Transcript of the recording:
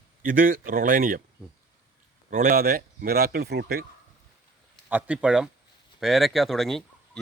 ഇത് റൊളേനിയം. റൊളാതെ miracle fruit, അത്തിപ്പഴം, പേരയ്ക്ക തുടങ്ങി.